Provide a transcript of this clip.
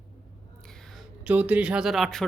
34,800।